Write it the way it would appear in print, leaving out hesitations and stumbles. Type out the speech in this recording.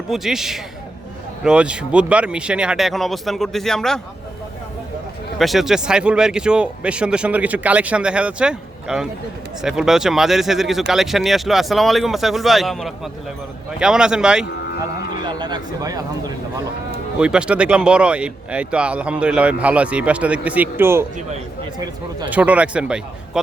25 রোজ বুধবার মিশানি হাটে এখন অবস্থান করতেছি আমরা। পাশে হচ্ছে সাইফুল ভাইয়ের কিছু বেশ সুন্দর সুন্দর কিছু কালেকশন দেখা যাচ্ছে, কারণ সাইফুল ভাই হচ্ছে মাঝারি সাইজের কিছু কালেকশন নিয়ে আসলো। আসসালামু আলাইকুম সাইফুল ভাই, কেমন আছেন ভাই? আলহামদুলিল্লাহ, আল্লাহ রাখছে ভাই, আলহামদুলিল্লাহ ভালো। ওই পাশটা দেখলাম বড়, এই তো আলহামদুলিল্লাহ ভাই ভালো আছে। এই পাশটা দেখতেছি একটু জি ভাই, এই সাইডে ছোট চাই। ছোট রাখছেন ভাই। কত?